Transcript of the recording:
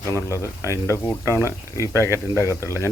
എന്നുള്ളത്. അതിന്റെ കൂട്ടാണ് ഈ പാക്കറ്റിന്റെ അകത്തുള്ളത്. ഞാൻ.